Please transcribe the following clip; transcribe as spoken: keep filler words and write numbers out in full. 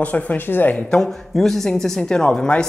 Nosso iPhone X R. Então, mil seiscentos e sessenta e nove mais